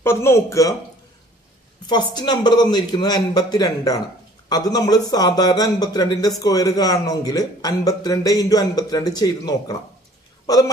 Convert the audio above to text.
അപ്പൊ അത് നോക്കുക, ഫസ്റ്റ് നമ്പർ തന്നിരിക്കുന്നത് 52 ആണ്. അത് നമ്മൾ സാധാരണ 52-ന്റെ സ്ക്വയർ കാണണമെങ്കിൽ 52 × 52 ചെയ്ത് നോക്കണം. അപ്പൊ അത്.